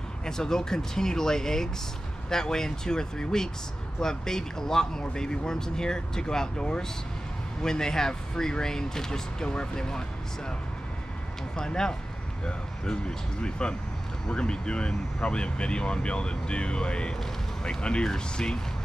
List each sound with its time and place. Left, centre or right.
0.2 s speech: centre
11.5 s speech: centre